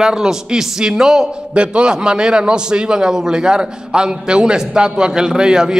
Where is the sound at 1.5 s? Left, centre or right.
Right.